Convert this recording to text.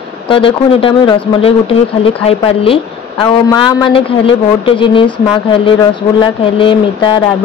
ତ ଦେଖୁନ୍, ଇଟା ମୁଇଁ ରସମଲେଇ ଗୁଟେ ହିଁ ଖାଲି ଖାଇ ପାରଲି। ଆଉ ମା ମାନେ ଖାଇଲେ ବହୁତଟେ ଜିନିଷ୍। ମା ଖାଇଲେ ରସଗୋଲା ଖାଇଲେ, ମିତା।